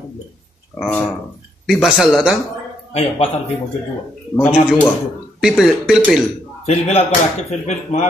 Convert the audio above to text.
في بصل هذا؟ أيوه، بصل في موجود جوا. موجود جوا. فلفل. فلفل أكبر، فلفل ما.